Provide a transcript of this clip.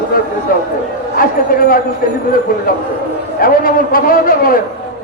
Police যাচ্ছে, আজকে থেকে একজন টেলিফোনে পুলিশ যাচ্ছে, এমন এমন কথাবার্তা বলেন।